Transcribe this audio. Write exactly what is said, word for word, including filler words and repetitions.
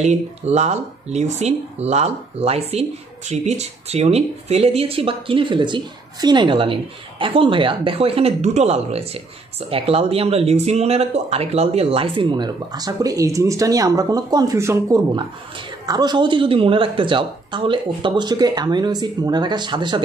লাল, leucine লাল, lysine, থ্রিপিচ, threonine ফেলে দিয়েছি বা কিনে ফেলেছি ফিনাইলালানিন। এখন ভাইয়া দেখো এখানে দুটো লাল রয়েছে, সো এক লাল দিয়ে আমরা লিউসিন মনে রাখবো, আরেক লাল দিয়ে লাইসিন মনে রাখবো। আশা করি এই জিনিসটা নিয়ে আমরা কোনো কনফিউশন করব না। আরও সহজে যদি মনে রাখতে চাও তাহলে অত্যাবশ্যকীয় অ্যামাইনো অ্যাসিড মনে রাখার সাথে সাথে।